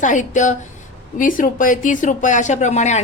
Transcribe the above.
साहित्य 20 रुपये, 30 रुपये अशाप्रमाणे.